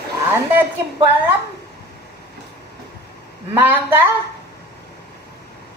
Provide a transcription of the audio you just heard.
அன்னாச்சி பழம், மாங்காய்.